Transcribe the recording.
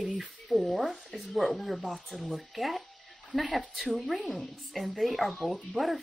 84 is what we're about to look at. And I have two rings, and they are both butterflies.